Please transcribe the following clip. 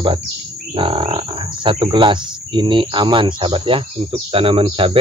Nah, satu gelas ini aman sahabat ya untuk tanaman cabai.